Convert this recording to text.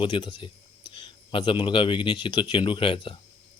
येत असे. माझा मुलगा विघ्नेशशी तो चेंडू खेळायचा.